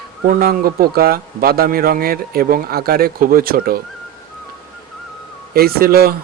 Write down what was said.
পূর্ণাঙ্গ পোকা বাদামি রঙের এবং আকারে খুবই ছোট। এই ছিল।